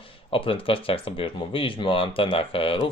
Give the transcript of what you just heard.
O prędkościach sobie już mówiliśmy, o antenach.